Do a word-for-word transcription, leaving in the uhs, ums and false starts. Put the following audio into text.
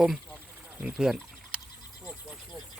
ม เพื่อน